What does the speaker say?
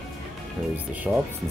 Here's the shops.